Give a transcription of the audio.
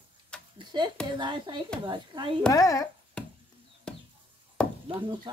De certeza vai sair quebrado. Cair. É. Mas não.